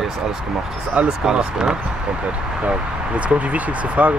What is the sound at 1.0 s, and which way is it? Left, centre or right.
Speech, right.